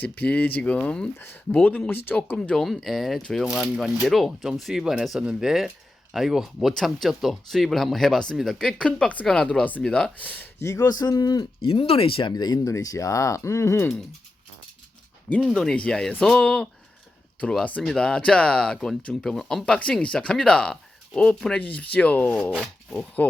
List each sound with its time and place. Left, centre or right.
0.0 s speech: centre
2.6 s speech: centre
10.6 s speech: left
11.6 s speech: left
12.3 s speech: left
12.6 s speech: left
15.4 s speech: centre
17.8 s speech: centre
22.4 s speech: centre